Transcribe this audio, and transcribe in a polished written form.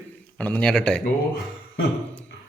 ആണെന്ന് ഞാൻ ഇടട്ടെ. ഓ.